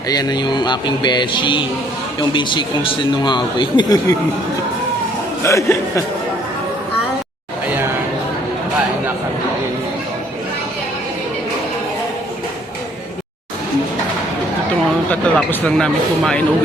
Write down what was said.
Ayan na yung aking beshi. Yung beshi kong sinungaling. Ayan, kain na kami. Ito, katatapos lang namin kumain. Uwi.